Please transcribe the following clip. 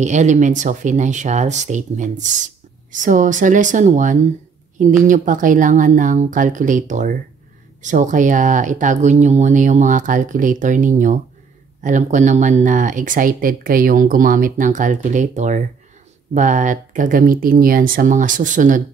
Elements of Financial Statements. So, sa lesson 1, hindi nyo pa kailangan ng calculator. So, kaya itago nyo muna yung mga calculator ninyo. Alam ko naman na excited kayong gumamit ng calculator, but gagamitin nyo yan sa mga susunod.